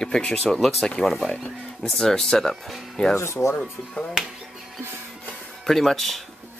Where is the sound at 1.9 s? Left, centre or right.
Centre.